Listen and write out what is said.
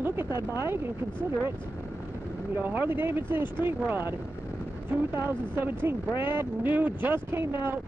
Look at that bike and consider it. You know, Harley Davidson Street Rod, 2017, brand new, just came out.